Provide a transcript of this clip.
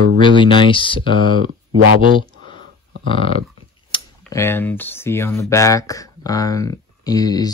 A really nice wobble, and see on the back, he's